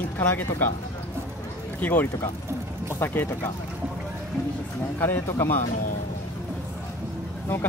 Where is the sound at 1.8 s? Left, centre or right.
Left.